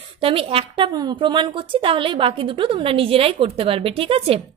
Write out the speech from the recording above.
তো আমি একটা প্রমাণ করছি, তাহলেই বাকি দুটো তোমরা নিজেরাই করতে পারবে, ঠিক আছে?